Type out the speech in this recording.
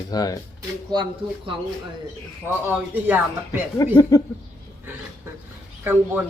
ใช่ เป็นความทุกข์ของผอวิทยามา8 ปี กังวล